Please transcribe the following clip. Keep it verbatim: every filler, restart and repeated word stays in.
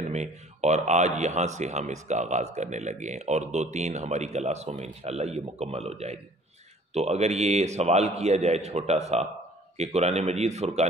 में, और आज यहाँ से हम इसका आगाज़ करने लगे हैं और दो तीन हमारी क्लासों में इंशाअल्लाह ये मुकम्मल हो जाएगी। तो अगर ये सवाल किया जाए छोटा सा कि कुरान मजीद फ़ुरक़ान।